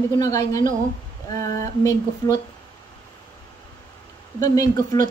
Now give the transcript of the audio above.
Hindi ko na kain ano, oh, mango float. Diba mango float?